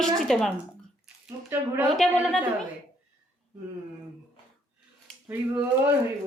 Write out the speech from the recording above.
মিষ্টি তোমার মুখ। মুখটা ঘুরাও। ওইটা বলো না তুমি। হুম। হরি বল, হরি।